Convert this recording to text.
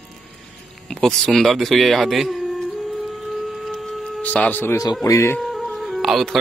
ବହୁତ ସୁନ୍ଦର ଦିଶୁଛେ ଇହାଦେ। ସାର୍ ସୁରି ସବୁ ପଡ଼ିଛେ। ଆଉ ଥରେ।